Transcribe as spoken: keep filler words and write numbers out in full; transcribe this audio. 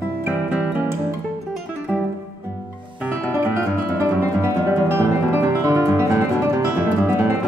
(no speech)